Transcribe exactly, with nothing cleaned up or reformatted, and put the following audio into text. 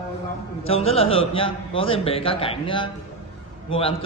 Trông rất là hợp nhá, có thêm bể cá cảnh nữa, ngồi ăn.